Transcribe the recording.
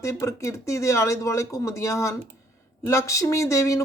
تے پرکرتی دے آلے دوالے گھمدیاں ہن۔ لکشمی دیوی نوں۔